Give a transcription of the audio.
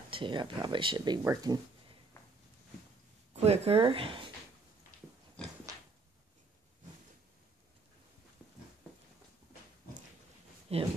Too. I probably should be working quicker. It